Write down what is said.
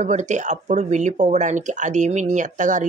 పడితే అప్పుడు వెళ్ళిపోవడానికి అదేమీ నీ అత్తగారిల్లు.